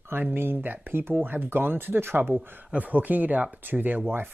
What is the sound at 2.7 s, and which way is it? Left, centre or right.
Speech, right.